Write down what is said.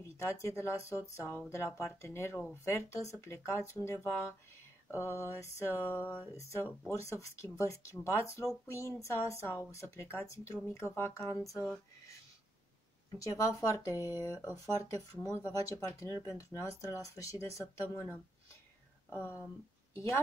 Invitație de la soț sau de la partener, o ofertă să plecați undeva, ori să vă schimbați locuința sau să plecați într-o mică vacanță. Ceva foarte, foarte frumos va face partenerul pentru dumneavoastră la sfârșit de săptămână. Iar